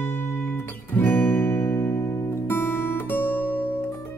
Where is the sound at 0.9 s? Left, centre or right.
Left.